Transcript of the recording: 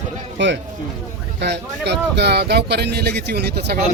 होय. काय गावकऱ्यांनी लगेच येऊन इथं सगळं.